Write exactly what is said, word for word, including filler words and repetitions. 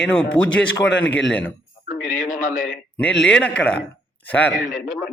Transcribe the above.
నేను పూజ చేసుకోవడానికి వెళ్ళాను. మీరు ఏమనాలి? నేను లేను అక్కడ సార్.